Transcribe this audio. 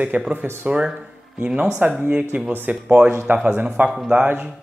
Você que é professor e não sabia que você pode estar fazendo faculdade.